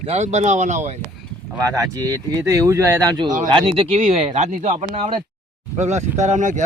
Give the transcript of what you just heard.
ઘર જ બનાવવાના હોય. વાત સાચી, એ તો એવું જ હોય તાણ. શું રાજનીતિ કેવી હોય? રાજનીતિ તો આપણને આવડે. પેલા સીતારામના ઘેર.